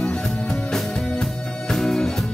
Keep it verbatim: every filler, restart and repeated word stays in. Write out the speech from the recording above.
(no speech)